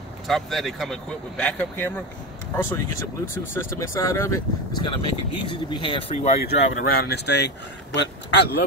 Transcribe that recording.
On top of that, they come equipped with backup camera. Also, you get your Bluetooth system inside of it. It's gonna make it easy to be hands-free while you're driving around in this thing. But I love